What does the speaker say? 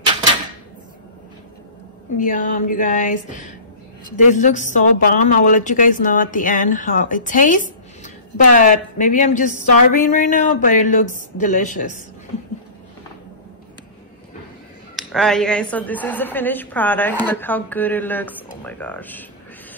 Yum, you guys. This looks so bomb. I will let you guys know at the end how it tastes. But maybe I'm just starving right now, but it looks delicious. All right, you guys, so this is the finished product. Look how good it looks. Oh my gosh.